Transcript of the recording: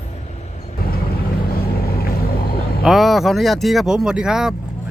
ขออนุญาตทีครับผมสวัสดีครับ